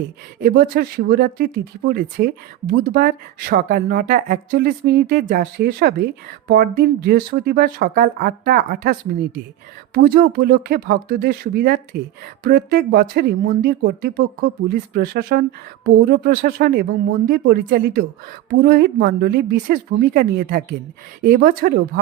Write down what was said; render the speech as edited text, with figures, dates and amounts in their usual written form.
এবছর শিবরাত্রি তিথি পড়েছে বুধবার সকাল 9টা 41 মিনিটে, যা শেষ হবে পরদিন বৃহস্পতিবার সকাল 8টা 28 মিনিটে। পুজো উপলক্ষে ভক্তদের সুবিধার্থে প্রত্যেক বছরই মন্দির কর্তৃপক্ষ, পুলিশ প্রশাসন, পৌর প্রশাসন এবং মন্দির পরিচালিত পুরোহিত মণ্ডলী বিশেষ ভূমিকা নিয়ে থাকেন। এবছরও।